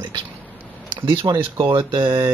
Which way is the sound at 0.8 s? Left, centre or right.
Right.